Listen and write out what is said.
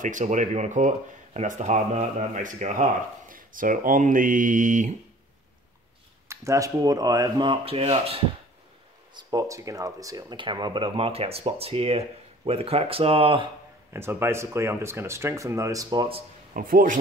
Fixer, whatever you want to call it, and that's the hardener that makes it go hard. So on the dashboard, I have marked out spots. You can hardly see it on the camera, but I've marked out spots here where the cracks are, and so basically I'm just going to strengthen those spots. Unfortunately,